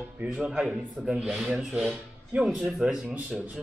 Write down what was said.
比如说，他有一次跟颜渊说：“用之则行，舍之。”